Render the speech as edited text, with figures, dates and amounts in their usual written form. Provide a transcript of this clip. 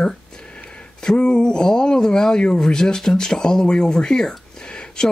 through all of the value of resistance to all the way over here. So